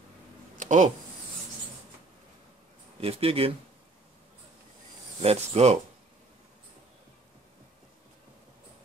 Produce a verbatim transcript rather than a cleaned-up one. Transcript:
Oh, E F P again. Let's go.